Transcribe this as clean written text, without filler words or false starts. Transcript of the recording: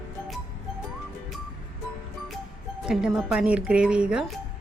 ನಮ್ಮ ಪನ್ನೀರ್ ಗ್ರೇವಿ ಈಗ.